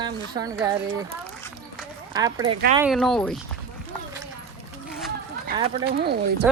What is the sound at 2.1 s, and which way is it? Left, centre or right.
Speech, centre.